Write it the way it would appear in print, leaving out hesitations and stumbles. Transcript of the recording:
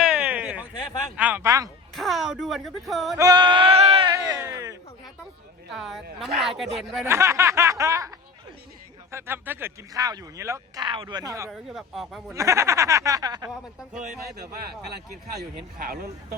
ย ของแท้ฟัง อ้าวฟัง ข่าวด่วนครับทุกคน เฮ้ย ของแท้ต้องน้ำลายกระเด็นด้วยนะ ถ้าเกิดกินข้าวอยู่อย่างนี้แล้วข้าวด่วนนี้ออก ข่าวด่วนก็คือแบบออกมาหมดเลยเพราะว่ามันต้อง เคยไหมแบบว่ากำลังกินข้าวอยู่เห็นข่าวแล้วต้อง